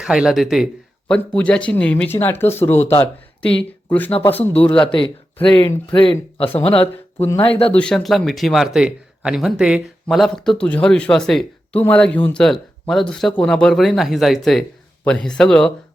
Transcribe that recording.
खायला देते. पण पूजाची नेहमीची नाटकं सुरू होतात. ती कृष्णापासून दूर जाते. फ्रेंड फ्रेंड असं म्हणत पुन्हा एकदा दुष्यंतला मिठी मारते आणि म्हणते, मला फक्त तुझ्यावर विश्वास आहे, तू मला घेऊन चल, मला दुसऱ्या कोणाबरोबरही नाही जायचंय. पण हे सगळं